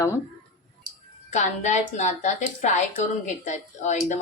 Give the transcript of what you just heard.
कांदा आहेत ना, आता ते फ्राय करून घेत आहेत एकदम.